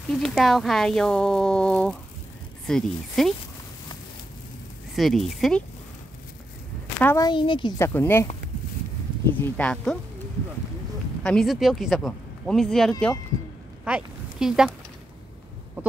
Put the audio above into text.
キジタおはよう。スリスリ。スリスリ。かわいいね、キジタくんね。キジタくん。あ、水ってよ、キジタくん。お水やるってよ。はい、キジタ。お父